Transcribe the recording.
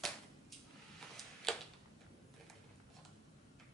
(no speech)